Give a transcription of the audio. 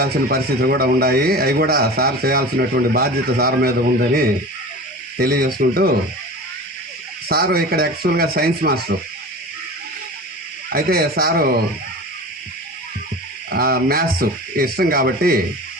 చేయాల్సిన పరిస్థితులు కూడా ఉన్నాయి. అవి కూడా సార్ చేయాల్సినటువంటి బాధ్యత సార్ మీద ఉందని తెలియజేసుకుంటూ, సారు ఇక్కడ యాక్చువల్గా సైన్స్ మాస్టర్ అయితే సారు మ్యాథ్స్ ఇష్టం కాబట్టి.